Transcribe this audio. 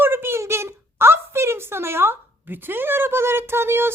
Bildin. Aferin sana ya. Bütün arabaları tanıyorsun.